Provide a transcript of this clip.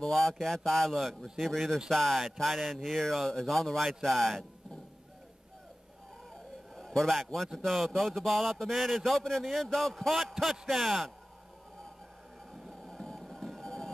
The Wildcats, I look. Receiver either side. Tight end here is on the right side. Quarterback wants to throw, throws the ball up. The man is open in the end zone. Caught, touchdown.